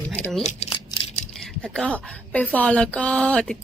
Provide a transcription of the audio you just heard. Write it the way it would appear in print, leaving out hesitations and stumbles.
ให้ตรงนี้ แล้วก็ไป follow แล้วก็ติด